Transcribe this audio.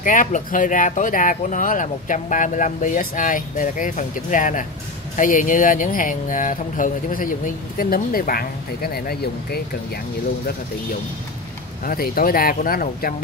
Cái áp lực hơi ra tối đa của nó là 135 psi. Đây là cái phần chỉnh ra nè. Thay vì như những hàng thông thường thì chúng ta sẽ dùng cái núm để vặn, thì cái này nó dùng cái cần vặn gì luôn, rất là tiện dụng. Đó, thì tối đa của nó là.